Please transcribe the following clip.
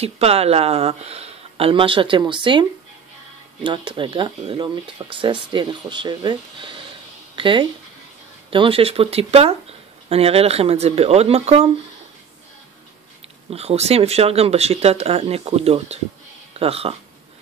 טיפה על מה שאתם עושים. לא, רגע, זה לא מתפקסס לי, אני חושבת. אוקיי. אתם רואים שיש פה טיפה, אני אראה לכם את זה בעוד מקום. אנחנו עושים, אפשר גם בשיטת הנקודות, ככה.